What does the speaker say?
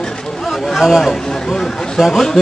არა,